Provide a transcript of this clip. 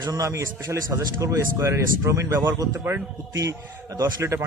জন্য আমি specially suggest করবো স্কোয়ারের স্ট্রোমিন ব্যবহার করতে পারেন। প্রতি 10 লিটার।